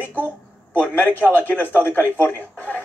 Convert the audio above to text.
Por Medi-Cal aquí en el estado de California.